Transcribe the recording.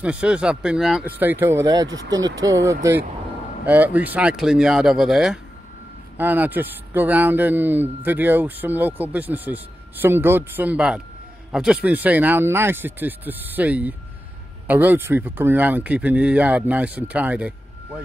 Businesses, I've been round the state over there, just done a tour of the recycling yard over there, and I just go round and video some local businesses, some good, some bad. I've just been saying how nice it is to see a road sweeper coming round and keeping your yard nice and tidy.